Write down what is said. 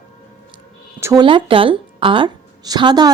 ছোলার ডাল আর সাদা।